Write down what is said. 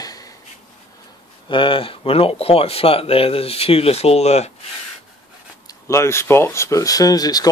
We're not quite flat there, there's a few little low spots, but as soon as it's got